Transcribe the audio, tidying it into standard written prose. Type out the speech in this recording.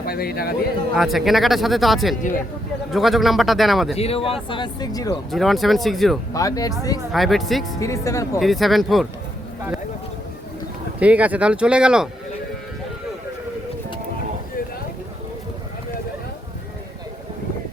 পাইকারি টাকা দিয়ে। আচ্ছা, কেনাকাটার সাথে তো আছেন। জি ভাই। যোগাযোগ নাম্বারটা দেন আমাদের। 01760 01760 586 586 374। 374। ঠিক আছে, তাহলে চলে গেল।